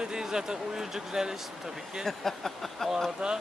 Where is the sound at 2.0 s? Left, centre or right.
Centre.